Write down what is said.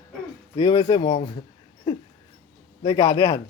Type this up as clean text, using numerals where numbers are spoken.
ซื้อไว้เสื้อมอง ในการได้หัน